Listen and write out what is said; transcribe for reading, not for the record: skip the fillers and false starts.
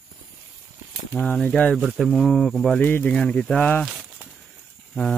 Nah, ini guys, bertemu kembali dengan kita.